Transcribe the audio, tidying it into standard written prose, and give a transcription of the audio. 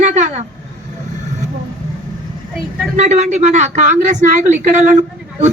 కాదా? ఇక్కడ ఉన్నటువంటి మన కాంగ్రెస్ నాయకులు ఇక్కడ.